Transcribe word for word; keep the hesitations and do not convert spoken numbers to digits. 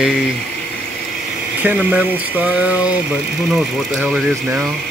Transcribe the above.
A Kennametal style, but who knows what the hell it is now.